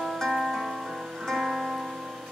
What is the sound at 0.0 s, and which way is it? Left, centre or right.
Music, centre.